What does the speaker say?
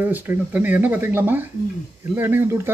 தண்ணி என்ன பார்த்தீங்களாம்மா? எல்லா எண்ணெயும் வந்து கொடுத்தா.